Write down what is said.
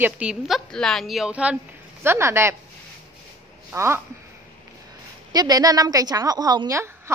Diệp tím rất là nhiều thân, rất là đẹp. Đó. Tiếp đến là năm cánh trắng hậu hồng nhá.